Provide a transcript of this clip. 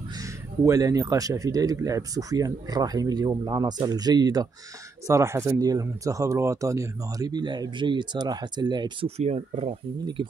ولا نقاش في ذلك. لاعب سفيان الرحيمي اللي هو من العناصر الجيدة صراحة ديال المنتخب الوطني المغربي، لاعب جيد صراحة، اللاعب سفيان الرحيمي اللي كيبقى.